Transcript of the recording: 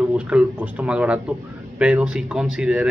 Busca el costo más barato, pero sí considere.